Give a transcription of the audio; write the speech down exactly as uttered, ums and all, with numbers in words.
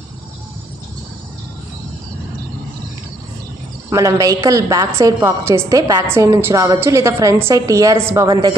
మనం vehicle back side park చేస్తే back side నుంచి రావచ్చు, లేదా front side TRS Bhavan దగ్గర.